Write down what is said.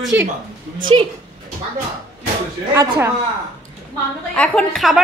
ছি ছি। আচ্ছা, এখন খাবার।